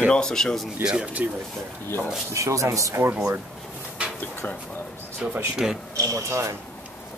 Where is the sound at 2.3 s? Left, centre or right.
Right.